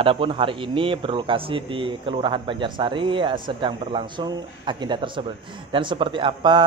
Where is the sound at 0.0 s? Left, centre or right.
Right.